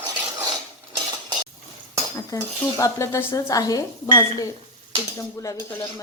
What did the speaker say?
आता तूप आपलं तसंच आहे, भाजले एकदम गुलाबी कलरमध्ये.